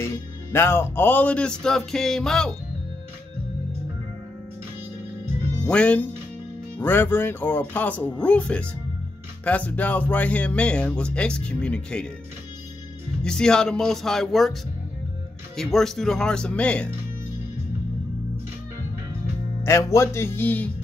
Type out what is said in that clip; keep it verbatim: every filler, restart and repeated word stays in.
Now, all of this stuff came out when Reverend or Apostle Rufus, Pastor Dow's right-hand man, was excommunicated. You see how the Most High works? He works through the hearts of man. And what did he